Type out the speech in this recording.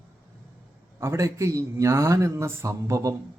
അവിടെയൊക്കെ ഈ ഞാൻ എന്ന സംഭവം.